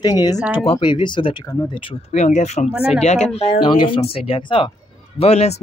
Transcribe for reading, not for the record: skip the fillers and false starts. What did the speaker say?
Thing is, tuko hapa hivi so that you can know the truth. We ongea from side yake na ongea from side yake. Sawa? Violence.